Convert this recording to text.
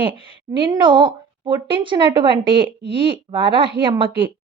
నిన్ను పుట్టించినటువంటి ఈ వారాహి అమ్మకి.